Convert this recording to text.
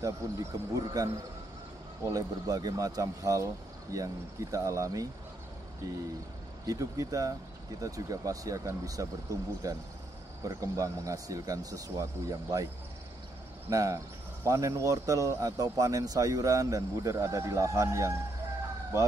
Kita pun digemburkan oleh berbagai macam hal yang kita alami di hidup kita, kita juga pasti akan bisa bertumbuh dan berkembang menghasilkan sesuatu yang baik. Nah, panen wortel atau panen sayuran dan Buder ada di lahan yang